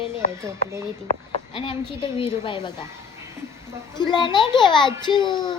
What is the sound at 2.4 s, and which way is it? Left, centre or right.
Speech, centre.